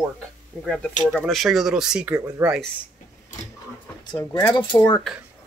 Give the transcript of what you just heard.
Fork. Let me grab the fork. I'm going to show you a little secret with rice. So grab a fork.